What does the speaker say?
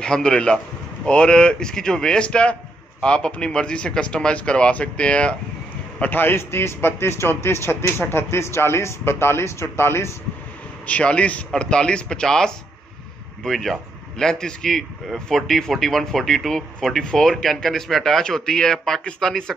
अल्हम्दुलिल्लाह। और इसकी जो वेस्ट है आप अपनी मर्ज़ी से कस्टमाइज़ करवा सकते हैं। 28, 30, 32, 34, 36, 38, 40, 42, 44, 46, 48, 50, 52। लेंथ इसकी 40, 41, 42, 44। कैनकन इसमें अटैच होती है। पाकिस्तानी।